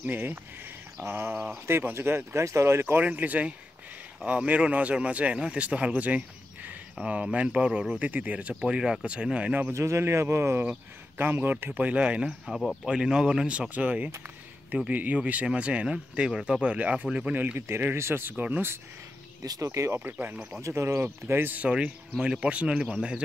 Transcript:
है। त्यही भन्छु गाइस। तर अहिले करेन्टली चाहिँ मेरो नजरमा चाहिँ होइन, त्यस्तो खालको चाहिँ म्यान पावरहरू त्यति धेरै चाहिँ परिरहेको छैन होइन। अब जो जसले अब काम गर्थ्यो पहिला होइन, अब अहिले नगर्न पनि सक्छ है त्यो यो विषयमा चाहिँ होइन। त्यही भएर तपाईँहरूले आफूले पनि अलिकति धेरै रिसर्च गर्नुहोस्। त्यस्तो केही अपडेट पायो भने म भन्छु। तर गाइज सरी, मैले पर्सनली भन्दाखेरि चाहिँ।